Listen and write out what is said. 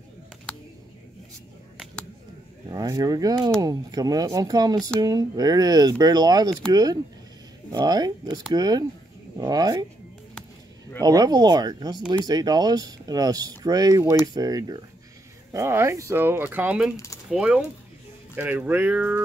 All right, here we go. Coming up on common soon. There it is. Buried Alive. That's good. All right, that's good. All right. Oh, Reveillark. That's at least $8. And a Stray Wayfinder. All right, so a common foil and a rare.